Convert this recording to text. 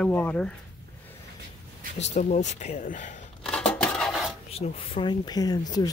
Water is the loaf pan. There's no frying pans. There's